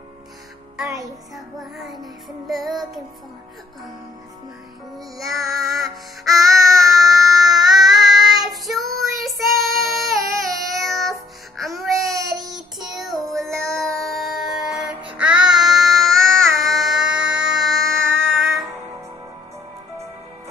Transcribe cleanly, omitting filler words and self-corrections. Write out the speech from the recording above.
Are you the one I've been looking for all of my life? Show yourself. I'm ready to learn.